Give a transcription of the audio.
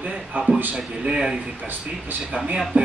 Από εισαγγελέα ή δικαστή και σε καμία